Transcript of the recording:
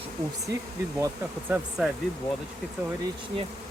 У всіх відводках, оце все відводочки цьогорічні.